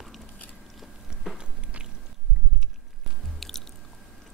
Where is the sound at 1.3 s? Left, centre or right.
Centre.